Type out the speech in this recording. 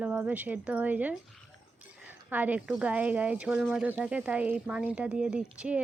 ভালোভাবে সেদ্ধ হয়ে যায়। আর একটু গায়ে গায়ে ঝোল মতো থাকে, তাই এই পানিটা দিয়ে দিচ্ছি।